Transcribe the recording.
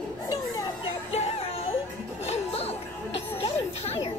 No nap nap now! And look, it's getting tired.